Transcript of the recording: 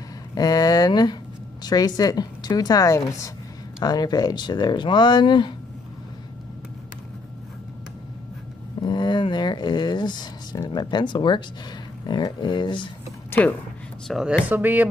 And trace it 2 times on your page. So there's one, and there is, as soon as my pencil works, there is 2. So this will be a